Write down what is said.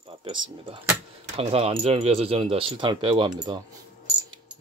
다 뺐습니다. 항상 안전을 위해서 저는 실탄을 빼고 합니다.